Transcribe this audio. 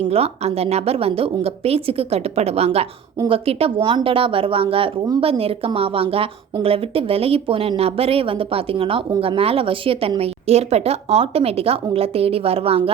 அந்த நபர் வந்து உங்கள் பேச்சுக்கு கட்டுப்படுவாங்க. உங்ககிட்ட வாண்டடாக வருவாங்க, ரொம்ப நெருக்கமாவாங்க. உங்களை விட்டு விலகி போன நபரே வந்து பார்த்திங்கன்னா உங்கள் மேலே வசியத்தன்மை ஏற்பட்டு ஆட்டோமேட்டிக்காக உங்களை தேடி வருவாங்க.